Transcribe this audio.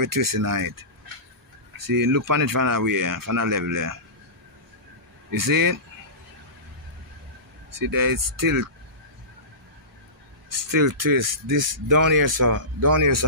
Twisting on it. See, look on it from a way, from a level there. You see it? See there, it's still twist. This down here, so